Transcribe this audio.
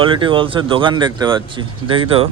Quality বলছে দোকান দেখতে পাচ্ছি, দেখি তো।